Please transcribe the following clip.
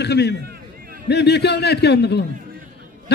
Qilmayman. Men bekorni aytganimni qilaman.